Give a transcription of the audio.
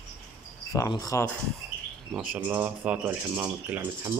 فعم نخاف. ما شاء الله فاتوا الحمام الكل عم يتحمم.